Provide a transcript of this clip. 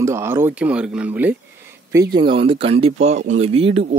வந்து ஆரோக்கியமாக இருக்குது நண்பர்களே. பீர்க்கங்காய் வந்து கண்டிப்பாக உங்கள் வீடு.